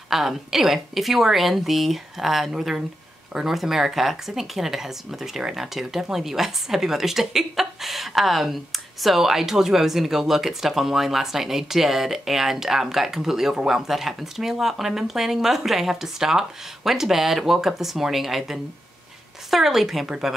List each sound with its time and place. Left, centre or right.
0.1 s speech: centre